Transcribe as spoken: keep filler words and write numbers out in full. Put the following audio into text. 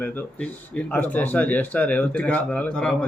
లేదు. ఆశ్లేష, జ్యేష్ఠ, రేవతి నక్షత్రాలకు.